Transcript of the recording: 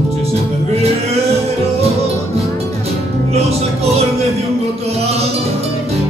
Se perdieron los acordes de un gotán.